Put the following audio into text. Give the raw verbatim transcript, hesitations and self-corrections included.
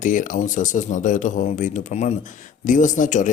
તેર અંશ સેલ્સિયસ નોંધાયો હતો. હવામાં ભેજનું પ્રમાણ દિવસના ચોર્યાસી.